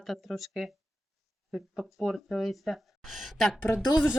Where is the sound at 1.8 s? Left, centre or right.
Centre.